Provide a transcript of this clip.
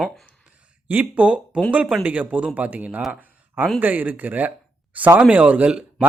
இப்போது பொங்கல் பண்டிகை போதும் பார்த்தீங்கன்னா அங்கே இருக்கிற சாமி அவர்கள்.